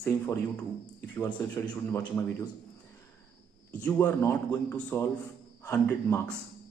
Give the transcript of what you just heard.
Same for you too, if you are self-study student watching my videos. You are not going to solve 100 marks.